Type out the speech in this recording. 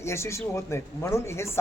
यशस्वी होत नाहीत. म्हणून हे.